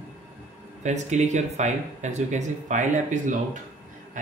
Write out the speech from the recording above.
Friends, click your file. Friends, you can see file app is locked.